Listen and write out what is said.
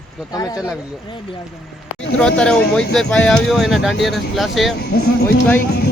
તો તમે ચલાવી લો. રેડી આવજો. મિત્રો, અત્યારે હું મોહિતભાઈ પાસે આવ્યો એના દાંડિયા ક્લાસે. મોહિતભાઈ.